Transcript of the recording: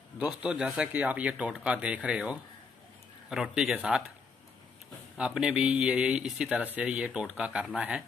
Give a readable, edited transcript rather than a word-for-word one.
दोस्तों जैसा कि आप ये टोटका देख रहे हो रोटी के साथ, आपने भी ये इसी तरह से ये टोटका करना है।